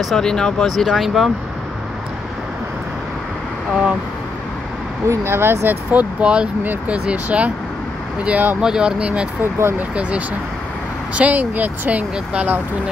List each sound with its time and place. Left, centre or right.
0.0 s speech: centre
5.0 s speech: right
6.2 s speech: centre
9.4 s speech: right
9.8 s speech: right